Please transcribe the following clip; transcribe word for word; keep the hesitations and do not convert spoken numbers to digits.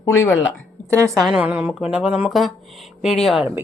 പുളിവെള്ളം. ഇത്രയും സാധനമാണ് നമുക്ക് വേണ്ടത്. അപ്പോൾ നമുക്ക് വീഡിയോ ആരംഭിക്കാം.